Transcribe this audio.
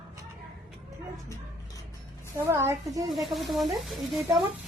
ঠিক আছে। তারপর আরেকটা জিনিস দেখাবো তোমাদের। এই যে এটা আমার।